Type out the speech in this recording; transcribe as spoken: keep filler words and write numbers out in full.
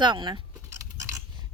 ซ่องนะ